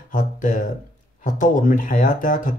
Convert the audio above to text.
هتطور من حياتك.